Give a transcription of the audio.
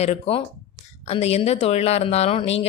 இருக்கும். அந்த எந்த தொழிலாக இருந்தாலும் நீங்கள்.